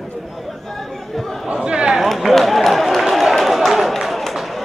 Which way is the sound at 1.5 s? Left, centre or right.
Right.